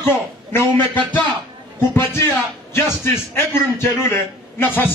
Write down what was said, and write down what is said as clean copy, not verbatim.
Na umekataa kupatia Justice Ephraim Chelule nafasi.